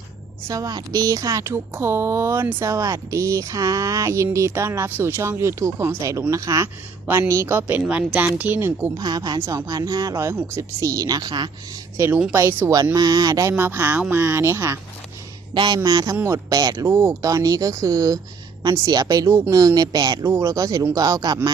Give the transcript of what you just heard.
สวัสดีค่ะทุกคน สวัสดีค่ะ ยินดีต้อนรับสู่ช่อง YouTube ของสายลุงนะคะ วันนี้ก็เป็นวันจันทร์ที่ 1 กุมภาพันธ์ 2564 นะคะสายลุงไปสวนมาได้มะพร้าวมาเนี่ยค่ะ ได้มาทั้งหมด 8 ลูก ตอนนี้ก็คือมันเสียไปลูกหนึ่งใน 8 ลูก แล้วก็สายลุงก็เอากลับมา